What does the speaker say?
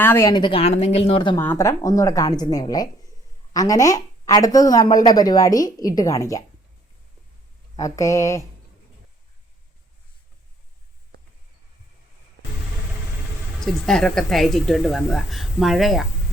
കാണാതെയാണ് ഇത് കാണുന്നെങ്കിൽ എന്നോർത്ത് മാത്രം ഒന്നുകൂടെ കാണിച്ചെന്നേ ഉള്ളേ. അങ്ങനെ അടുത്തത് നമ്മളുടെ പരിപാടി ഇട്ട് കാണിക്കാം. ഓക്കേ, ചുരിദാറൊക്കെ തയ്ച്ചിട്ടുകൊണ്ട് വന്നതാണ്. മഴയാണ്.